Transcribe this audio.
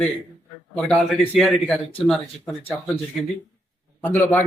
ఒకటి already CR Reddy గారు ఇచ్చున్నారని చెప్పడం జరిగింది. అందులో భాగంగా.